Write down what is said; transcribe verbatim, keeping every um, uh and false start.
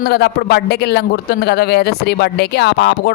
కదా, అప్పుడు బర్త్డేకి వెళ్ళాం గుర్తుంది కదా, వేదశ్రీ బర్త్డేకి. ఆ పాప కూడా.